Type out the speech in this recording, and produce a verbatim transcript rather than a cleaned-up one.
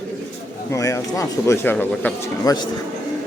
Ну, я знав, що буде черга за карточками, бачите?